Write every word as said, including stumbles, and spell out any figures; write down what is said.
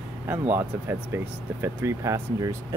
and lots of headspace to fit three passengers.